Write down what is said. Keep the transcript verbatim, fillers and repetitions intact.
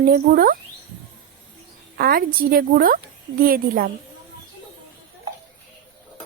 ধনে গুঁড়ো আর জিরে গুঁড়ো দিয়ে দিলাম।